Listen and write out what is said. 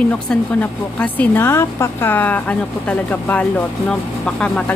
Binuksan ko na po kasi napaka ano po talaga balot, no? Baka